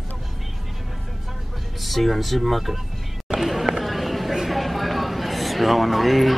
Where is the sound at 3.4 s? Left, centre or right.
Centre.